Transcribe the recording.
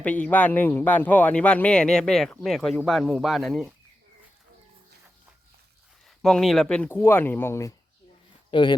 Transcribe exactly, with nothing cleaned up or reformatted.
ไปอีกบ้านหนึ่งบ้านพ่ออันนี้บ้านแม่เนี่ยแม่แม่คอยอยู่บ้านหมู่บ้านอันนี้ มองนี่แหละเป็นครัวนี่มองนี่ เออเห็น.